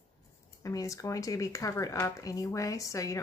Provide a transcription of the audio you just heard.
I mean, it's going to be covered up anyway, so you don't